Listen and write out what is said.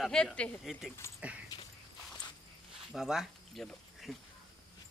हेतै। हेतै। बाबा। जब।